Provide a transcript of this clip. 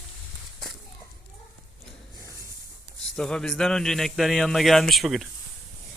Mustafa bizden önce ineklerin yanına gelmiş bugün.